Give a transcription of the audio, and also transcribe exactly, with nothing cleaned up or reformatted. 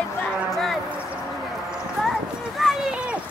Побежали!